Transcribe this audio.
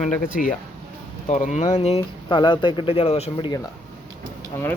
ഒക്കെ ചെയ്യാം. തുറന്ന് ഇനി തലകത്തേക്കിട്ട് ജലദോഷം പിടിക്കണ്ട. അങ്ങനെ.